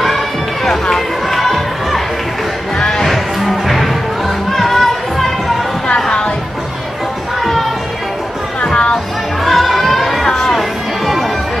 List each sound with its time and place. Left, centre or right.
0.7 s music: centre
8.6 s music: left
8.9 s music: centre
10.2 s a sound: centre